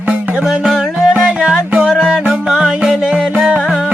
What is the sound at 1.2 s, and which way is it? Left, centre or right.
Music, centre.